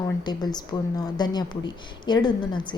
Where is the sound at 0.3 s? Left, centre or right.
Centre.